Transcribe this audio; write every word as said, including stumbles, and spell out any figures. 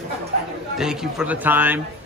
Thank you for the time.